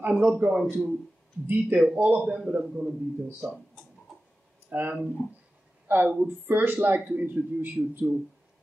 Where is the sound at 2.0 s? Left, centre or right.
Right.